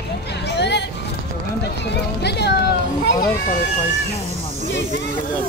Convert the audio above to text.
Order କରେ।